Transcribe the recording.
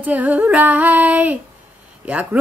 จะอะไร อยากรู้